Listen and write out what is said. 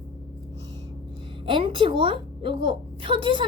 엔티골 요거 표지선.